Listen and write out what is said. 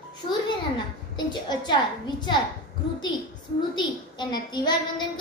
शूरवीरांना त्यांचे आचार, विचार, कृती, स्मृती यांना त्रिवार वंदन.